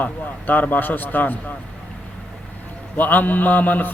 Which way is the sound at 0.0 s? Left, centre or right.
Left.